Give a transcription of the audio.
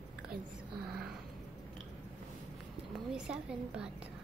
Because I'm only 7, but.